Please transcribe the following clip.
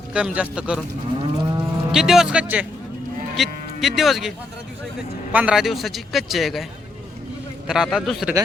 कमी जास्त करून. किती दिवस कच्चे? किती दिवस घे? 15 दिवसाची कच्ची आहे काय. तर आता दुसरं काय.